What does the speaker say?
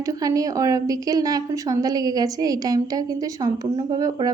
একটুখানি ওরা বিকেল না, এখন সন্ধ্যা লেগে গেছে, এই টাইমটা কিন্তু সম্পূর্ণভাবে ওরা।